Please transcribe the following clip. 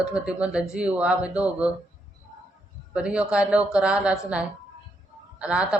होते, म्हणलं जीव आम्ही दोघं, पण ह्यो काय लवकर आलाच नाही. आणि आता.